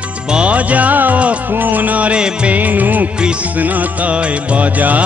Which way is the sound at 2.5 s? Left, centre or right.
Right.